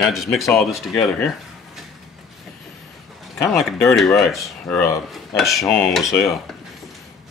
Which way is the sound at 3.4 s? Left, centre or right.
Centre.